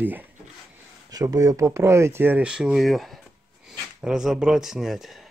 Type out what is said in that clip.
Чтобы ее поправить, я решил ее разобрать, снять.